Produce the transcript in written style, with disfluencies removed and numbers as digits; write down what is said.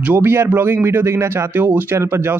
जो भी यार ब्लॉगिंग वीडियो देखना चाहते हो उस चैनल पर जाओ।